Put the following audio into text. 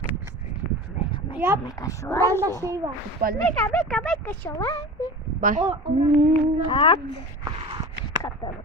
Yap. Buranda şey var. Mega mega mega şövalye. Bak. At. Katalım.